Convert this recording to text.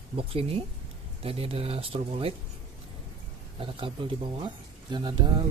Box ini, dan ini ada strobo light, ada kabel di bawah, dan ada